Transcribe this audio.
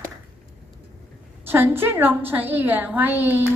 陈俊龙陈议员，欢迎。